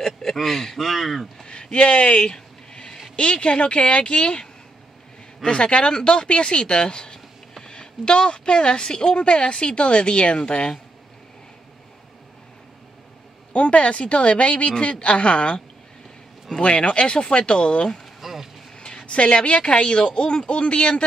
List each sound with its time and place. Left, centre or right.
0.0 s speech: centre
0.7 s speech: centre
1.5 s a sound: left
3.2 s a woman's voice: left
13.5 s a woman's voice: left
16.6 s a woman's voice: left
18.2 s vehicle: centre
19.0 s a woman's voice: left